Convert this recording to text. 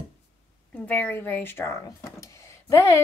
Very, very strong. Then